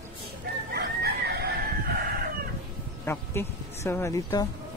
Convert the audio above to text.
Okay, so dito.